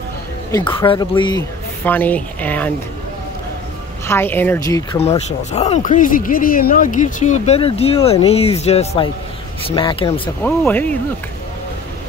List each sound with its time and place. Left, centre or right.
0.5 s speech: centre
4.1 s speech: centre
5.0 s speech: left
10.4 s speech: centre